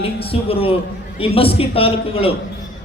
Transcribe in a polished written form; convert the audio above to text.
ಲಿಂಗಸೂಗೂರು, ಈ ಮಸ್ಕಿ ತಾಲೂಕುಗಳು.